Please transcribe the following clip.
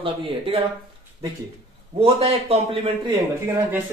मतलब ये है, ठीक है ना। देखिए वो होता है कॉम्प्लीमेंट्री एंगल, ठीक है ना। जैसे।